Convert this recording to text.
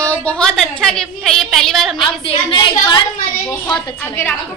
बहुत अच्छा गिफ्ट है ये, पहली बार हमने आप देखना एक बार, बहुत अच्छा। अगर आपको।